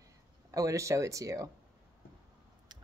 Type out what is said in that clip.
I want to show it to you.